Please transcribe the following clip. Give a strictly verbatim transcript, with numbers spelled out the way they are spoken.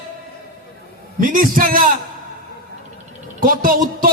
মিনিস্টাররা কত উত্তর।